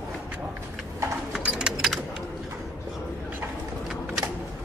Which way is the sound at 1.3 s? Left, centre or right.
Centre.